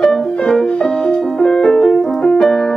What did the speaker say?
(no speech)